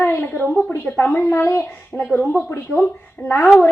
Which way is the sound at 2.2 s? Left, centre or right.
Left.